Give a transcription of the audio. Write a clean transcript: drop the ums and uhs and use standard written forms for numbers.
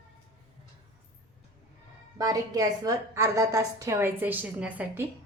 बारीक गॅसवर अर्धा तास ठेवायचं आहे शिजण्यासाठी.